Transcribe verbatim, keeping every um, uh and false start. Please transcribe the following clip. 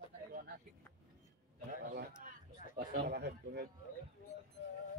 Kosong. Kalah head to head.